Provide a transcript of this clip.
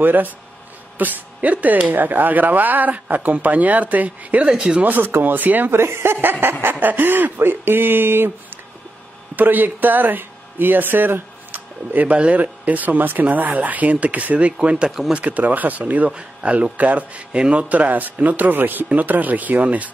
Fueras, pues irte a grabar, acompañarte, ir de chismosos como siempre y proyectar y hacer valer eso más que nada a la gente, que se dé cuenta cómo es que trabaja Sonido Alucard en otras regiones.